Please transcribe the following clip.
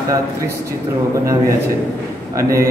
30 ચિત્રો બનાવ્યા છે અને.